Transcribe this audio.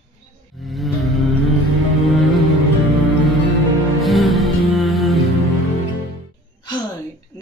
Hai.